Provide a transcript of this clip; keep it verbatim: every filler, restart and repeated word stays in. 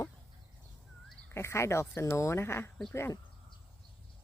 คล้ายๆ ดอกสโหนนะคะเพื่อนๆ